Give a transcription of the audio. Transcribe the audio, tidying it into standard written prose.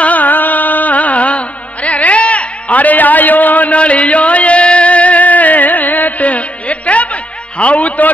अरे, अरे। अरे आयो नळियो एट। एट भाई। हाउ तो।